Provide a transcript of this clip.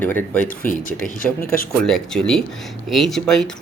Divided by 3, যেটা হিসাব নিকাশ করলে actually H by.